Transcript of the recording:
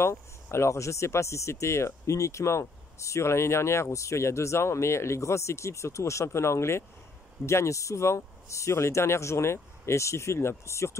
Alors je ne sais pas si c'était uniquement sur l'année dernière ou sur il y a 2 ans, mais les grosses équipes, surtout au championnat anglais, gagnent souvent sur les dernières journées. Et Sheffield n'a surtout